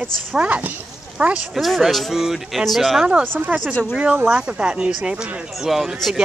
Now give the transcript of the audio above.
It's fresh. Fresh food. It's fresh food. And there's not sometimes there's a real lack of that in these neighborhoods. Well,